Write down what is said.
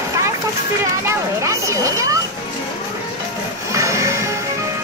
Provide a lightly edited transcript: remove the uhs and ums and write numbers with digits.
探索する穴を選んで終了。